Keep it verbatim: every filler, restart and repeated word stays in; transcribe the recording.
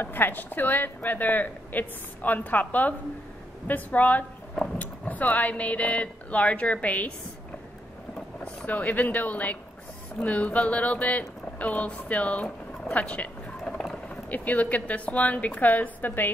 Attached to it, rather it's on top of this rod. So I made it larger base, so even though legs move a little bit, it will still touch it. If you look at this one, because the base